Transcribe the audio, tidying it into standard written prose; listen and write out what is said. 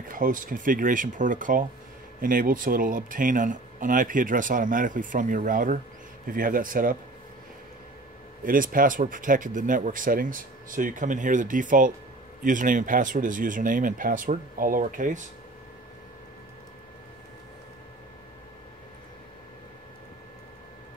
Host Configuration Protocol enabled, so it'll obtain an IP address automatically from your router if you have that set up. It is password protected, the network settings. So you come in here, the default username and password is username and password, all lowercase.